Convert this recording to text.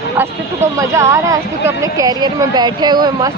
अस्तित्व को मज़ा आ रहा है, अस्तित्व अपने कैरियर में बैठे हुए मस्त।